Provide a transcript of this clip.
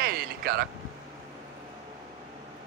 É ele, cara.